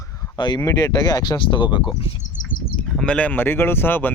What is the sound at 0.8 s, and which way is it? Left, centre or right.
Speech, left.